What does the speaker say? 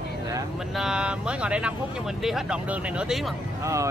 Dạ. Mình mới ngồi đây 5 phút nhưng mình đi hết đoạn đường này nửa tiếng rồi.